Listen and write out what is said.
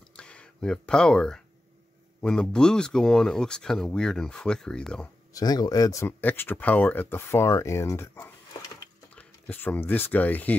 We have power. When the blues go on, it looks kind of weird and flickery though. So I think I'll add some extra power at the far end, just from this guy here.